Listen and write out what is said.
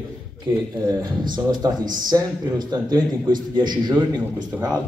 Che sono stati sempre costantemente in questi 10 giorni con questo caldo.